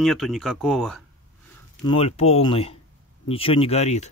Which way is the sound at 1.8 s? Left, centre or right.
Centre.